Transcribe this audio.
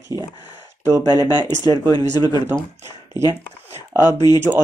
है। तो पहले मैं इस लेयर को इनविजिबल करता हूँ, ठीक है। अब ये जो